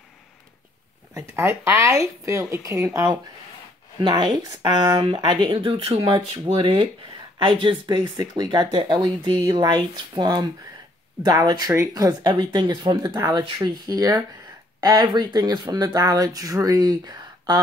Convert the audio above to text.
I feel it came out nice. I didn't do too much with it. I just basically got the LED lights from Dollar Tree because everything is from the Dollar Tree here. Everything is from the Dollar Tree.